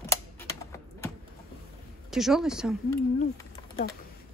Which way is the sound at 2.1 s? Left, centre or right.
Centre.